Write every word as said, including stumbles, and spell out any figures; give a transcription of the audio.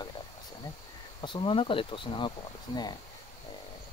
わけでありますよね。まあ、その中で利長公はですね、えー